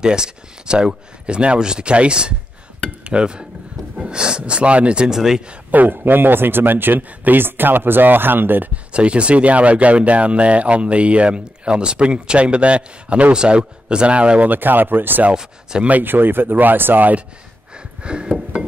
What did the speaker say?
Disc. So it's now just a case of sliding it into the... Oh, one more thing to mention, these calipers are handed, so you can see the arrow going down there on the spring chamber there, and also there's an arrow on the caliper itself, so make sure you fit the right side.